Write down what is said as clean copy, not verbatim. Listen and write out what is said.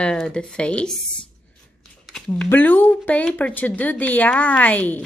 The face. Blue paper to do the eye.